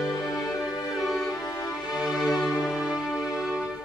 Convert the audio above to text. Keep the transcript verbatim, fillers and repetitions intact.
(no speech)